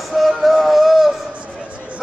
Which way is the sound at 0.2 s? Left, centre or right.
Centre.